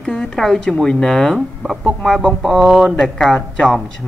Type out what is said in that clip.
គឺត្រូវជាមួយនឹងបើពុកម៉ែបងប្អូនដែលកើតចំឆ្នាំ។